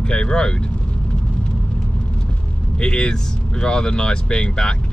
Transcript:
Road. It is rather nice being back.